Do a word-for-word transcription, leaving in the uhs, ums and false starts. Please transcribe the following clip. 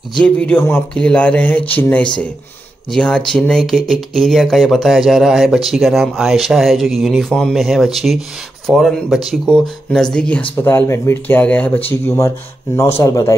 ये वीडियो हम आपके लिए ला रहे हैं चेन्नई से। जी हाँ, चेन्नई के एक एरिया का ये बताया जा रहा है। बच्ची का नाम आयशा है जो कि यूनिफॉर्म में है। बच्ची फ़ौरन बच्ची को नज़दीकी अस्पताल में एडमिट किया गया है। बच्ची की उम्र नौ साल बताई।